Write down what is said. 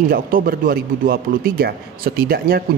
Hingga Oktober 2023, setidaknya.